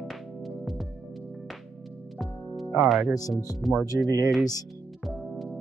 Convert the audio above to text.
All right, here's some more GV80s.